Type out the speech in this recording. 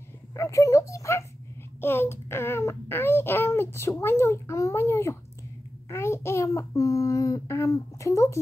I'm Tanuki Puff, and I am 1 years old. I am Tanuki.